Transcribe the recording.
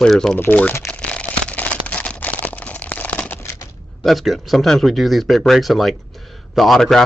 Players on the board. That's good. Sometimes we do these big breaks and like the autograph.